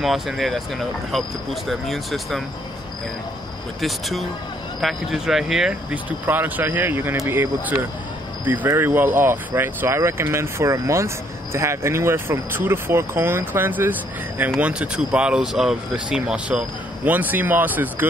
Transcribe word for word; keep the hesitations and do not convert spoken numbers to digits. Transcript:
Moss in there that's gonna help to boost the immune system. And with these two packages right here, these two products right here, you're gonna be able to be very well off, right? So I recommend for a month to have anywhere from two to four colon cleanses and one to two bottles of the sea moss. So one sea moss is good.